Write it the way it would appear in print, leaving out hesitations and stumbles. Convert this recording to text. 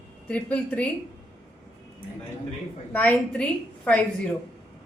333 9350.